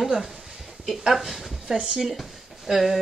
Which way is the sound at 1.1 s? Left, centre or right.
Centre.